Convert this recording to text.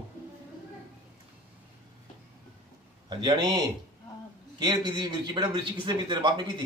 हजियानी केर पी दी मिर्ची बेटा? मिर्ची किसने पी? तेरे बाप ने पी थी?